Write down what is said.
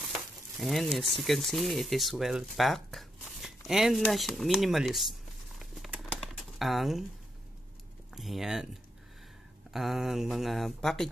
And as you can see, it is well packed and minimalist ang, ayan, ang mga package.